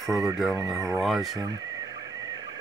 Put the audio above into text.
Further down on the horizon.